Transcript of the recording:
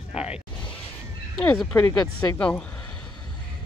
All right. There's a pretty good signal.